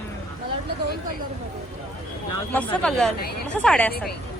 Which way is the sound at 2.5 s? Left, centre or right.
Centre.